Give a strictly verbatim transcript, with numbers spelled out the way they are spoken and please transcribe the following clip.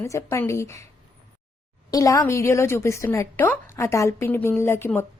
చెప్పండి. ఇలా వీడియోలో చూపిస్తున్నట్టు ఆ తాలిపిండి బిందెలకి మొత్తం.